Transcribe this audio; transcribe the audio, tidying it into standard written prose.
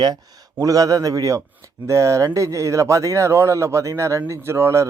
உங்களுக்காக தான் இந்த வீடியோ. இந்த 2 இன்ச்சு இதில் பார்த்தீங்கன்னா ரோலரில் பார்த்தீங்கன்னா 2 இன்ச் ரோலர்.